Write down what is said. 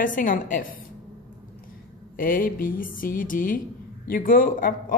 Pressing on F. A, B, C, D. You go up.